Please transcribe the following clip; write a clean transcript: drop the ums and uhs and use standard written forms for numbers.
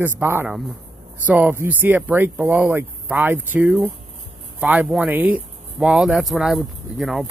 This bottom. So if you see it break below like 5.2, 5.18, well, that's when I would, you know,